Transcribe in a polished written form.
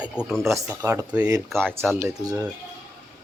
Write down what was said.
कुठून रस्ता काढतोय, काय चाललंय तुझं?